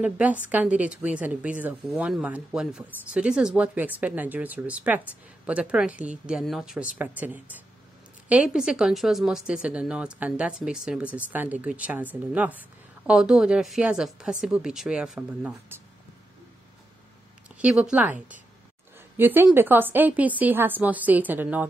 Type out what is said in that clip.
The best candidate wins on the basis of one man, one vote. So this is what we expect Nigerians to respect, but apparently they are not respecting it. APC controls more states in the north, and that makes Tinubu to stand a good chance in the north, although there are fears of possible betrayal from the north. He replied, "You think because APC has more states in the north,